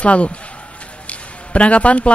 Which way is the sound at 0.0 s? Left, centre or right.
Left.